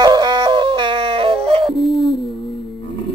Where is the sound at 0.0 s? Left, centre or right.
Centre.